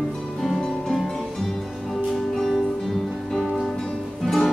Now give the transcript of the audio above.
(no speech)